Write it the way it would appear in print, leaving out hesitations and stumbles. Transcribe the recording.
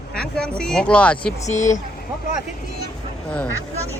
หางเครื่องสี่ หกล้อ14 หกล้อ14 เออ หางเครื่องอีก